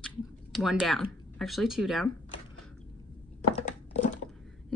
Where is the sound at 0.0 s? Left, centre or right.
Centre.